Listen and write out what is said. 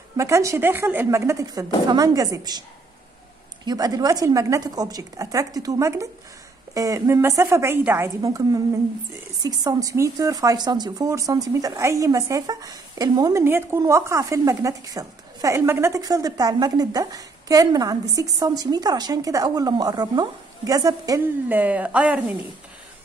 ما كانش داخل ال magnetic field فما انجذبش. يبقى دلوقتي ال magnetic object attract to magnet من مسافة بعيدة عادي، ممكن من 6 سنتيمتر، 5 سنتي، 4 سنتيمتر، اي مسافة، المهم ان هي تكون واقعه في ال magnetic field. فال magnetic field بتاع ال magnet ده كان من عند 6 سنتيمتر، عشان كده أول لما قربناه جذب ال iron nail.